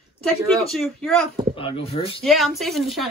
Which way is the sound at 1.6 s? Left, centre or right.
Left.